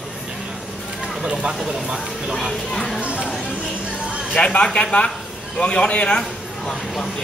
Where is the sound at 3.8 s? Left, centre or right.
Right.